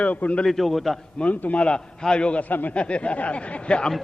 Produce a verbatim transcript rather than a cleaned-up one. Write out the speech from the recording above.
कुंडलीत योग होता, म्हणून तुम्हाला हा योग असा मिळालेला आहे. हे आमचं.